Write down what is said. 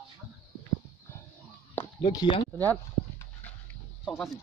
ເລືອກຂຽງ ສັນຍານ 2 30.